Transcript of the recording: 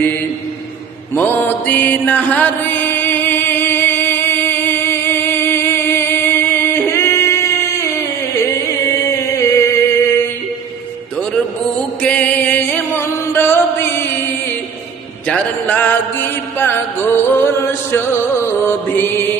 মদিনারি তোর বুকে মন রবি, যার লাগি পাগল সভি।